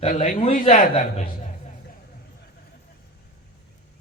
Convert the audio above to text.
તાર લઈને હુઈ જાય તાર પછી.